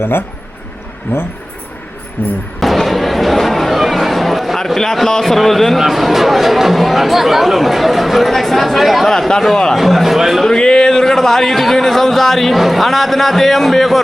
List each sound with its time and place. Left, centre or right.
0.0 s speech: left
2.2 s a sound: left
2.6 s a sound: centre
5.8 s speech: centre
9.0 s speech: centre
10.4 s speech: centre